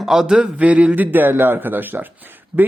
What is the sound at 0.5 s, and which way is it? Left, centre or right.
Speech, right.